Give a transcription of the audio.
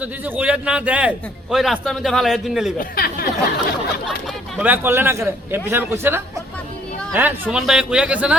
যদি কইরা না দেয় ওই রাস্তার মধ্যে ভালো দুনিয়া লিবে বাবা করলে না করে এমপি সাহেব কইছে না, হ্যাঁ সুমন ভাই কইয়া গেছে না।